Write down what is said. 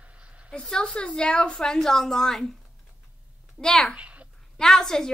It still says 0 friends online. There. Now it says you're